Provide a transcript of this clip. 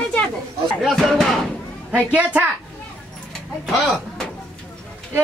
रे सरवा है के छा? हां।